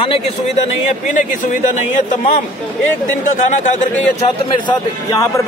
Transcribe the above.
खाने की सुविधा नहीं है, पीने की सुविधा नहीं है। तमाम एक दिन का खाना खा करके ये छात्र मेरे साथ यहाँ पर।